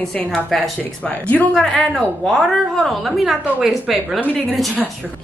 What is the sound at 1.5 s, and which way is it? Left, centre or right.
A woman's voice, centre.